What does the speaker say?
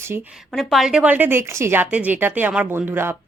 মানে পাল্টে পাল্টে দেখছি যাতে যেটাতে আমার বন্ধুরা।